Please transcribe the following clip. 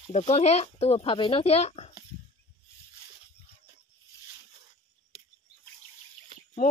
Được con thế, tôi phá về nó thế. Mua.